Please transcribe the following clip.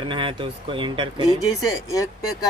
करना है तो उसको एंटर करें। जैसे एक पे।